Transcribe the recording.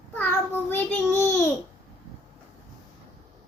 പാമ്പ് വിഴുങ്ങി.